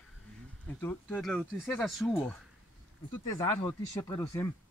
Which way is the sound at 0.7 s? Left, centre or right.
Centre.